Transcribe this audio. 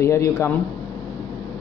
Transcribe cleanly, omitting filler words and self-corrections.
Here you come.